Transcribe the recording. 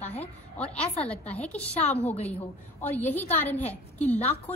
है और ऐसा लगता है कि शाम हो गई हो। और यही कारण है कि लाखों।